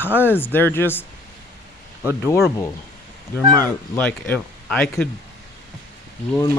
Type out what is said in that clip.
Because they're just adorable. They're my, like, if I could ruin